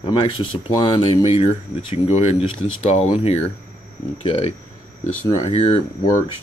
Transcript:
I'm actually supplying a meter that you can go ahead and just install in here. Okay, this one right here works.